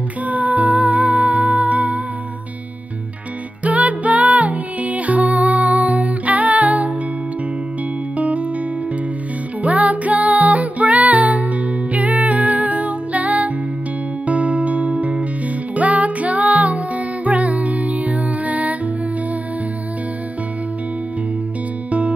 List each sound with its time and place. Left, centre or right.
0.2 s music: right
3.6 s music: right
8.2 s music: right
9.6 s music: right